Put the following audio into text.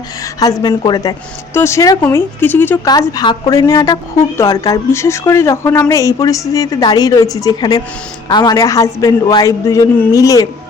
Husband করে দেয়। তো সেরকমই কিছু কিছু কাজ ভাগ করে নেওয়াটা খুব দরকার, বিশেষ করে যখন আমরা এই পরিস্থিতিতে দাঁড়িয়ে রয়েছি যেখানে আমাদের হাজব্যান্ড ওয়াইফ দুজন মিলে।